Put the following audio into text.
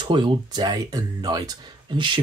Toiled day and night and.